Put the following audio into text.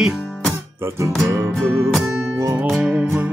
That the love of a woman.